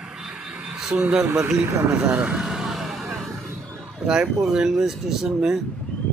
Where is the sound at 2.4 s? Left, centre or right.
Centre.